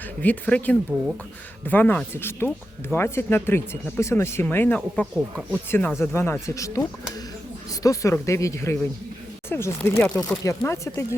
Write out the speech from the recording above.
Від Фрекен Бок 12 штук, 20 на 30. Написано "сімейна упаковка". От ціна за 12 штук 149 гривень. Це вже з 9 по 15.